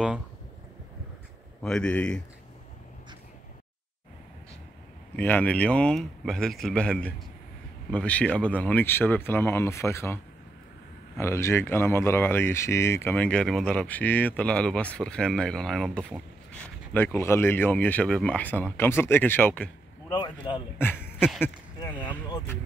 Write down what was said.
وهيدي هي. يعني اليوم بهدلت البهدلة، ما في شيء ابدا. هونيك الشباب طلع معهم نفيخة على ال jig، أنا ما ضرب علي شيء، كمان جاري ما ضرب شيء، طلع له بس فرخين نايلون عينظفهم. ليكوا الغلة اليوم يا شباب ما احسنها. كم صرت اكل شوكة؟ ولا وحده لهلا. يعني عم نقضي.